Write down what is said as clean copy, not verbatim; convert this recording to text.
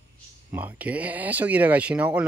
뭐 계속 이래가 신앙.